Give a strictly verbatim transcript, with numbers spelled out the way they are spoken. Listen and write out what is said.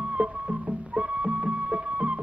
(no speech)